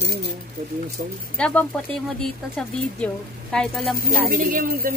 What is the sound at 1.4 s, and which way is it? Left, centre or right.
Speech, centre.